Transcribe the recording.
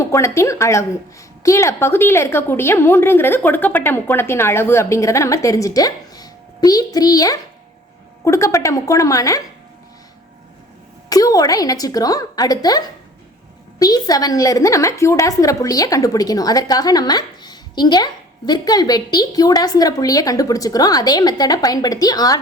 முக்கோணத்தின் அளவு. கீழே பகுதியில் இருக்கக்கூடிய 3ங்கிறது கொடுக்கப்பட்ட முக்கோணத்தின் அளவு அப்படிங்கிறத நம்ம தெரிஞ்சுட்டு P3யை கொடுக்கப்பட்ட முக்கோணமான Qவோட இணைச்சிக்கிறோம். அடுத்து P7ல இருந்து நம்ம Q டேஷ்ங்கிற புள்ளியை கண்டுபிடிக்கணும். அதற்காக நம்ம இங்கே விற்கல் வெட்டி Q டேஷ்ங்கிற புள்ளியை கண்டுபிடிச்சிக்கிறோம். அதே மெத்தடை பயன்படுத்தி R.